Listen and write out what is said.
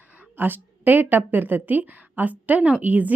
ಅಷ್ಟೇ ಟಫ್ ಇರ್ತೈತಿ, ಅಷ್ಟೇ ನಾವು ಈಸಿ.